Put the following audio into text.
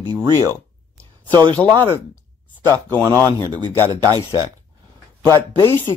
Be real. So there's a lot of stuff going on here that we've got to dissect. But basically,